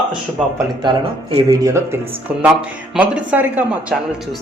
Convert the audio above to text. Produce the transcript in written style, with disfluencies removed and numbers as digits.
శుభ ఫలితాలను ఈ వీడియోలో తెలుసుకుందాం. మొదటిసారిగా మా ఛానల్.